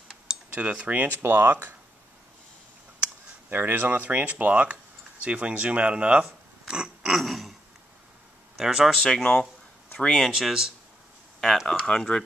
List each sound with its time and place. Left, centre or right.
0.3 s cutlery: right
1.0 s speech: right
3.4 s speech: right
6.7 s a sound: centre
8.5 s speech: centre
9.0 s speech: centre
10.3 s speech: centre
11.8 s speech: centre